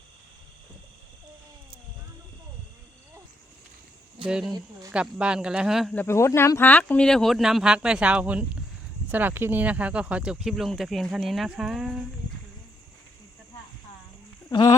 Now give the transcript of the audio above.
เดินกลับบ้านกันแล้วฮะเราไปหดน้ำพักมีได้หดน้ำพักได้เช้าคุณ สำหรับคลิปนี้นะคะ ก็ขอจบคลิปลงแต่เพียงเท่านี้นะคะ อ๋อ